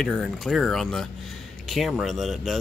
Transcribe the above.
And clearer on the camera than it does.